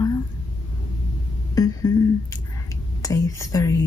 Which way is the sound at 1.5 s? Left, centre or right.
Centre.